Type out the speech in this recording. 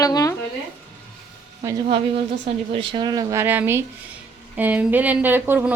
লাগবো না? ওই যে ভাবি বলতো সঞ্জি পরিষ্কার করা লাগবে। আরে আমি ব্লেন্ডারে করবো না।